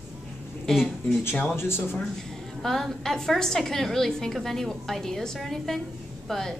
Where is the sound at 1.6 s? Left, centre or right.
Left.